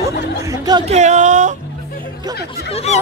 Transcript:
갈게요.